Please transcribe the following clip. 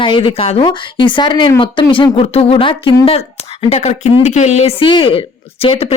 అయ్యేది కాదు. ఈసారి నేను మొత్తం మిషన్ కుడుతూ కూడా కింద అంటే అక్కడ కిందికి వెళ్ళేసి చేతి.